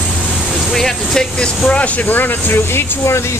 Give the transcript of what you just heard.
Is we have to take this brush and run it through each one of these